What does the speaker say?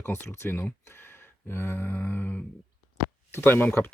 Konstrukcyjną. Tutaj mam.